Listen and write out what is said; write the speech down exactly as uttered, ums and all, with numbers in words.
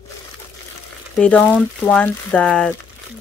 We don't want that.